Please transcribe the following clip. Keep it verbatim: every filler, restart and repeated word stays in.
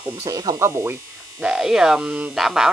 Cũng sẽ không có bụi để um, đảm bảo.